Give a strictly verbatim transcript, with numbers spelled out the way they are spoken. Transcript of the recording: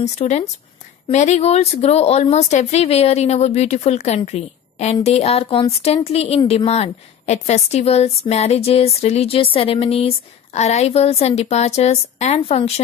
Students, marigolds grow almost everywhere in our beautiful country and they are constantly in demand at festivals, marriages, religious ceremonies, arrivals and departures and functions.